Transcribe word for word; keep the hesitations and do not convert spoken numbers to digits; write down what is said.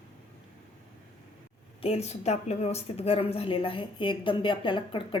तेलसुद्धा आपलं व्यवस्थित गरम झालेलं आहे. एकदम बी आपल्याला कडकड.